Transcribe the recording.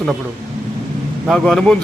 నాకు అనుభవం.